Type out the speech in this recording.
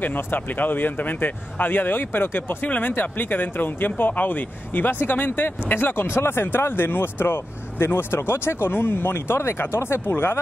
Que no está aplicado evidentemente a día de hoy, pero que posiblemente aplique dentro de un tiempo Audi. Y básicamente es la consola central de nuestro coche con un monitor de 14 pulgadas.